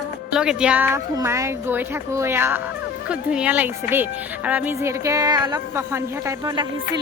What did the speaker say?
অলপ এতিয়া সোমাই গৈ থাকোঁ। এয়া খুব ধুনীয়া লাগিছে দেই। আৰু আমি যিহেতুকে অলপ সন্ধিয়া টাইমত আহিছিলোঁ।